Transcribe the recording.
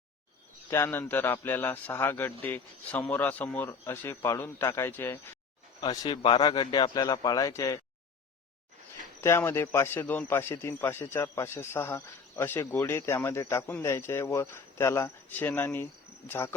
त्यानंतर आपल्याला 6 गड्डे समोरासमोर असे पाडून टाकायचे आहे. असे 12 गड्डे आपल्याला पाडायचे आहे. त्यामध्ये 502, 503, 504, 506 असे गोळे त्यामध्ये टाकून द्यायचे आहे व त्याला शेणाने झाकण.